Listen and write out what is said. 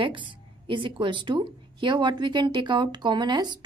X is equals to, here what we can take out common as